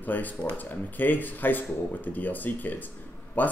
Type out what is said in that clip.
Play sports at McKay High School with the DLC kids.